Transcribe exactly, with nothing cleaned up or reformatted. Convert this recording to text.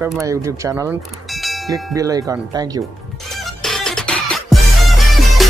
My YouTube channel, click bell icon. Thank you.